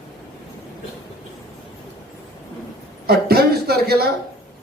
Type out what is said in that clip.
28 तारखेला.